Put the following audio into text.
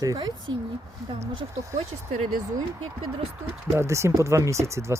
Шукають сім'ї. Да, може, хто хоче, стерилізуємо, як підростуть. Да, десь їм по 2 місяці, два.